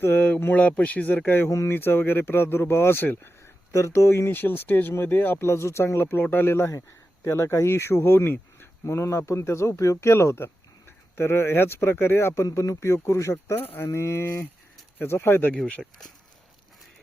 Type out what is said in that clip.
मुळापाशी जर काही हुमणीचा वगैरे प्रादुर्भाव असेल तर तो इनिशियल स्टेजमध्ये आपला जो चांगला प्लॉट आलेला आहे त्याला काही इश्यू होऊ नये म्हणून आपण त्याचा उपयोग केला होता. तर ह्याच प्रकारे आपण पण उपयोग करू शकता आणि याचा फायदा घेऊ शकता.